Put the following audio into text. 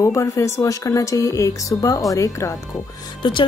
बार face wash करना चाहिए, एक सुबह और एक रात को। तो चल।